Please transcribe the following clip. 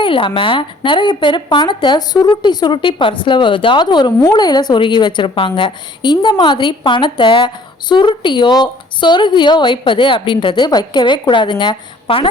இல்லாமல் நிறைய பேர் பணத்தை சுருட்டி சுருட்டி பர்ஸில் ஏதாவது ஒரு மூலையில் சொருகி வச்சுருப்பாங்க. இந்த மாதிரி பணத்தை சுருட்டியோ சொருகியோ வைப்பது அப்படின்றது வைக்கவே கூடாதுங்க. பண.